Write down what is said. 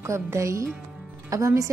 Cup दही। अब हम इसे